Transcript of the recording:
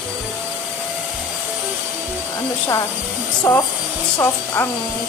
Ano siya, soft, soft ang